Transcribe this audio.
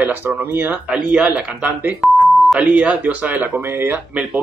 De la astronomía, Thalía, la cantante, Thalía, diosa de la comedia, Melpomene.